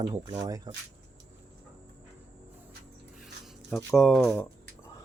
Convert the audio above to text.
1,600 ครับ แล้วก็